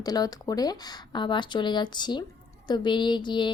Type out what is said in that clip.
তেলাওয়াত করে আবার চলে যাচ্ছি। তো বেরিয়ে গিয়ে।